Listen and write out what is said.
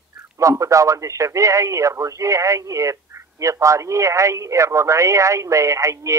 Ma xudawendê şevê hey, ê rojê hey, yê tariyê hey, ê ronayê hey, me yê hey,